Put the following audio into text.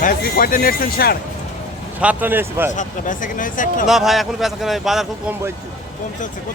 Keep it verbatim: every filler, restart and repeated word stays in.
আজকে কয়টা নিয়েছেন ষাঁড়? সাতটা নিয়েছি ভাই। সাতটা। বেচা কেনা হয়েছে একটা? না ভাই, এখন বেচা কেনা বাজার খুব কম বলছে। কম চলছে।